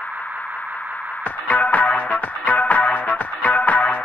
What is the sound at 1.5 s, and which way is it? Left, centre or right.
Music, left.